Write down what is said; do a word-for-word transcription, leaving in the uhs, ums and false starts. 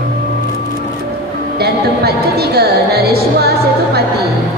Dan tempat ketiga, Nareshwa Setupati.